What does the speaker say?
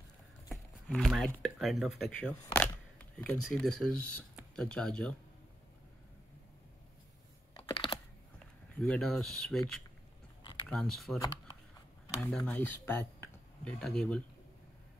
Matte kind of texture. You can see this is the charger. You get a switch transfer and a nice packed data cable.